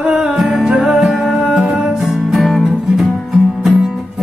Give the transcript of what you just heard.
Stardust.